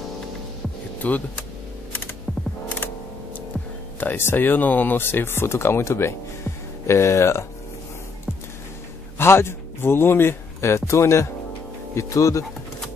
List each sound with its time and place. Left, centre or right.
1.0 s speech: left
4.0 s speech: left
9.2 s a man's voice: left